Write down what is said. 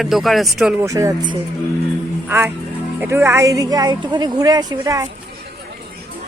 দোকান স্টল বসে যাচ্ছে। আয় একটু আয়, এদিকে আয়, একটুখানি ঘুরে আসি বেটা, আয়।